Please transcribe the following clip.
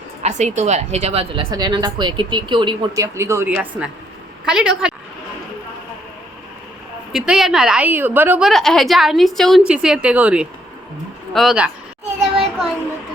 असं इथं बरा ह्याच्या बाजूला सगळ्यांना दाखवूया किती केवढी मोठी आपली गौरी असणार. खाली ठेव, खाली. तिथं येणार आई बरोबर ह्याच्या अनिशच्या उंचीच येते गौरी. हो का? त्याच्यावर कोण?